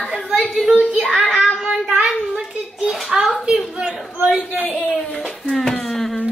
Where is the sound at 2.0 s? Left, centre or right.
Centre.